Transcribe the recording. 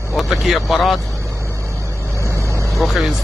Отакий апарат. Трохи він.